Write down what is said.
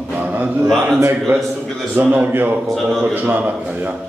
Lanac, Lanac negde za noge oko članaka, ja.